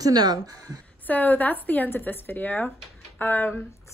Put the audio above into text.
To know. So that's the end of this video.